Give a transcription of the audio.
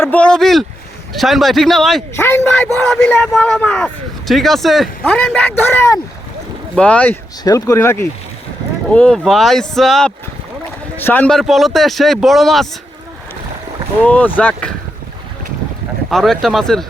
বড় বিল শাইন ভাই, ঠিক না ভাই? শাইন ভাই, বড় বিলে বড় মাছ। ঠিক আছে, ধরেন ব্যাগ ধরেন। ভাই, হেল্প করি নাকি? ও ভাই সাপ, শাইন ভাইয়ের পলতে সেই বড় মাছ। ও যাক, আরো একটা মাছের।